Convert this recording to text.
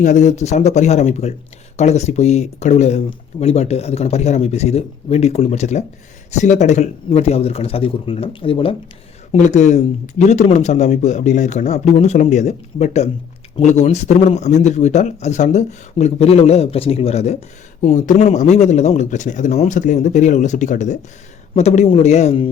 நீங்கள் அது சார்ந்த பரிகார அமைப்புகள், காளகஸ்தி போய் கடவுளை வழிபாட்டு, அதுக்கான பரிகார அமைப்பை செய்து வேண்டிக் கொள்ளும் பட்சத்தில் சில தடைகள் நிவர்த்தி ஆவதற்கான சாத்தியக்கூறுகள் உள்ளன. அதே போல் உங்களுக்கு இரு திருமணம் சார்ந்த அமைப்பு அப்படிலாம் இருக்கான்னா அப்படி ஒன்றும் சொல்ல முடியாது. பட் உங்களுக்கு ஒன்ஸ் திருமணம் அமைந்து விட்டால் அது சார்ந்து உங்களுக்கு பெரிய அளவில் பிரச்சனைகள் வராது. திருமணம் அமைவதில் தான் உங்களுக்கு பிரச்சனை. அது நவாம்சத்திலே வந்து பெரிய அளவில் சுட்டி காட்டுது. மற்றபடி உங்களுடைய